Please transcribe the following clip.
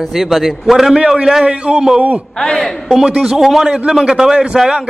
Sii badin. Warnamiyow, Ilaahay uumow umutus uumona idlimanka taba irsaagaan.